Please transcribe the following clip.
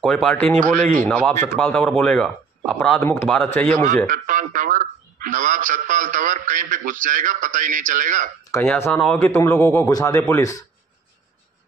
कोई पार्टी नहीं बोलेगी, नवाब सतपाल तंवर बोलेगा। अपराध मुक्त भारत चाहिए मुझे। नवाब सतपाल तंवर कहीं पे घुस जाएगा, पता ही नहीं चलेगा। कहीं ऐसा ना हो कि तुम लोगों को घुसा दे पुलिस।